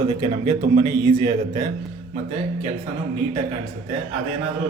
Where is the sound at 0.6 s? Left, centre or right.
Right.